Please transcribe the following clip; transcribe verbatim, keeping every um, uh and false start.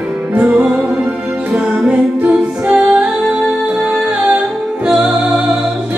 Non, jamais tout seul. Non.